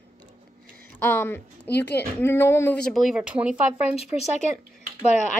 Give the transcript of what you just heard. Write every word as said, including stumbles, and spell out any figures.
Um, you can, normal movies, I believe, are twenty-five frames per second, but uh, I